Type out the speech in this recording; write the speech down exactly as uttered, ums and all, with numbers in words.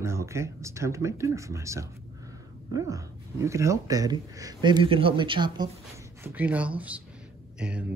Now, okay? It's time to make dinner for myself. Yeah, you can help, Daddy. Maybe you can help me chop up the green olives and